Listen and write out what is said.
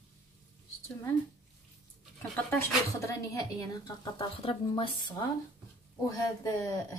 شفتوا معاه كنقطعش به الخضرة نهائيا، أنا كنقطع الخضرة بالماس الصغار. وهذا.